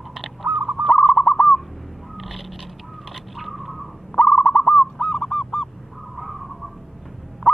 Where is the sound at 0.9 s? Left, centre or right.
Left.